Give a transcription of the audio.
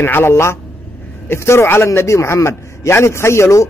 على الله، افتروا على النبي محمد. يعني تخيلوا.